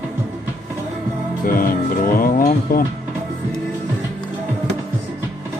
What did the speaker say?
Так, друга лампа.